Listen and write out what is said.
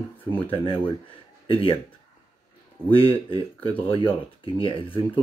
في متناول اليد. واتغيرت كيمياء الفيمتو.